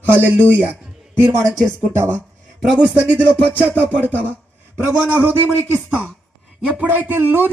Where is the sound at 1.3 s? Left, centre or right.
Right.